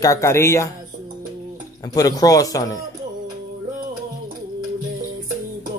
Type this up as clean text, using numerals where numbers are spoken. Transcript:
Cascarilla and put a cross on it.